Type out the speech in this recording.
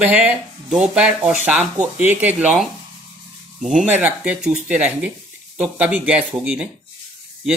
दोपहर और शाम को एक एक लौंग मुंह में रख के चूसते रहेंगे तो कभी गैस होगी नहीं। ये।